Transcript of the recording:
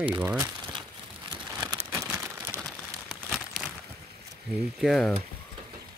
There you are. Here you go.